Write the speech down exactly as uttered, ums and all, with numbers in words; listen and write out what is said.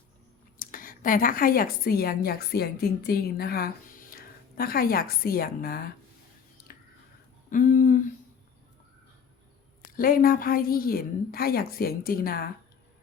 แต่ถ้าใครอยากเสี่ยงอยากเสี่ยงจริง ๆนะคะ ถ้าใครอยากเสี่ยงนะ อืม เลขหน้าไพ่ที่เห็น ถ้าอยากเสี่ยงจริงนะ